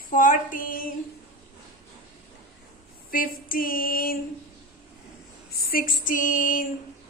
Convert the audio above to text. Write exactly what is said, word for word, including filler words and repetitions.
Fourteen, fifteen, sixteen.